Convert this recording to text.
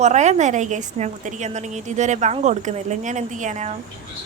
കുറേ നേരമായി ഗൈസ് ഞാൻ കുത്തിരിക്കാൻ തുടങ്ങിയിട്ട്, ഇതുവരെ ബാങ്ക് കൊടുക്കുന്നില്ല. ഞാൻ എന്ത് ചെയ്യാനാ?